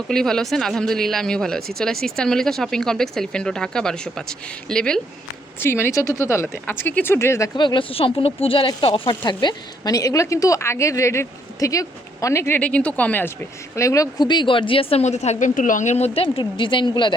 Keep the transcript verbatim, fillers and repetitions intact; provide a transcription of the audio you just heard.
সকলেই ভালো আছেন, আলহামদুলিল্লাহ আমিও ভালো আছি। চলে আসছি eastern Mallika shopping complex, elephant road, Dhaka বারোশো পাঁচ, লেভেল থ্রি, মানে চতুর্থ তলাতে। আজকে কিছু ড্রেস দেখাবো, এগুলো হচ্ছে সম্পূর্ণ পূজার একটা অফার থাকবে। মানে এগুলো কিন্তু আগের রেটের থেকে অনেক রেটে কিন্তু কমে আসবে, কারণ এগুলো খুবই গর্জিয়াসের মধ্যে থাকবে, একটু লংয়ের মধ্যে, একটু ডিজাইনগুলো।